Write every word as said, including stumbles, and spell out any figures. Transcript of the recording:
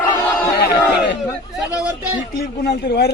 ही clip कुणाला तरी viral.